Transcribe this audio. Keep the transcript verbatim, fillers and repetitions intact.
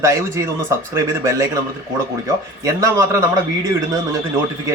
ദയവ് ചെയ്ത് ഒന്ന് സബ്സ്ക്രൈബ് ചെയ്ത് ബെല്ലൈക്കൺ അമർത്തി കൂടെ കൂടിക്കോ. എന്നാൽ മാത്രമേ നമ്മുടെ വീഡിയോ ഇടുന്നത് നിങ്ങൾക്ക് നോട്ടിഫിക്കേഷൻ.